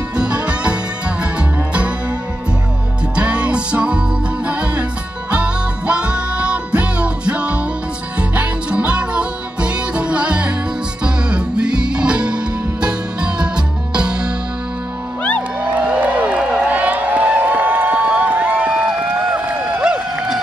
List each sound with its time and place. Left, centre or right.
0.1 s music: centre
3.2 s music: centre
15.7 s a sound: centre
19.3 s run: centre